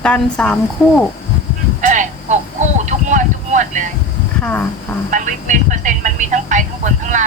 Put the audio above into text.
กันสามคู่ เออหกคู่ทุกงวดทุกงวดเลย ค่ะค่ะ มันมีเปอร์เซ็นต์มันมีทั้งไปทั้งบนทั้งล่าง